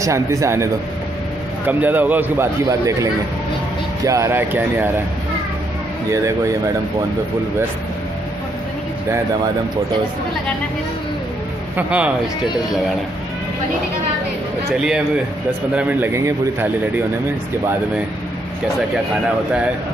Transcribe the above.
शांति से आने दो, कम ज़्यादा होगा उसके बाद की बात देख लेंगे, क्या आ रहा है क्या नहीं आ रहा है। ये देखो, ये मैडम फ़ोन पे फुल व्यस्त, दमादम फोटोज, हाँ स्टेटस लगाना है। तो चलिए अब 10-15 मिनट लगेंगे पूरी थाली रेडी होने में। इसके बाद में कैसा क्या खाना होता है।